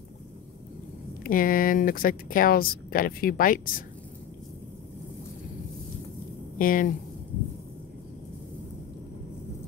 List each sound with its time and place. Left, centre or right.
1.2 s speech: left
6.6 s speech: left